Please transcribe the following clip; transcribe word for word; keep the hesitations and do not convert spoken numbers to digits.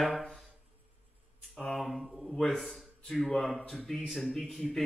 Um, with to, um, to bees and beekeeping.